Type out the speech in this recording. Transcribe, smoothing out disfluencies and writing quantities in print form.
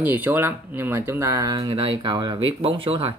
Nhiều số lắm nhưng mà người ta yêu cầu là viết 4 số thôi.